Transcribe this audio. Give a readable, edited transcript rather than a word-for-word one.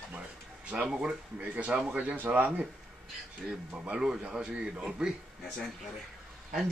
Kasama ko rin, may kasama ka dyan sa langit. Si Babalo, tsaka si Dolphy. Nasaan, pare?